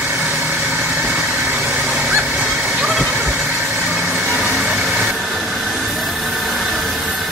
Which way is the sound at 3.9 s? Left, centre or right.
Centre.